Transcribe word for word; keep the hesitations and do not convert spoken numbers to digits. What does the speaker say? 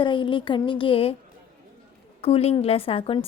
ಇಲ್ಲಿ ಕಣ್ಣಿಗೆ cooling glass ಹಾಕೊಂಡು.